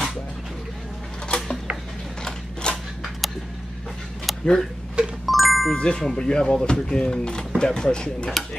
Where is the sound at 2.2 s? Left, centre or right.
Centre.